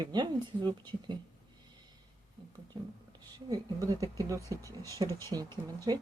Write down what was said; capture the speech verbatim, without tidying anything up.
Рівняю ці зубчики і потім пришию, і буде такий досить широченький манжетик.